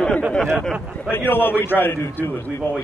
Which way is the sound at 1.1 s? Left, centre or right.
Left.